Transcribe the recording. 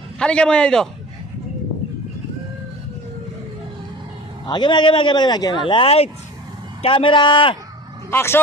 Halika muna dito. Game, game, game, game, game. Light, camera, action!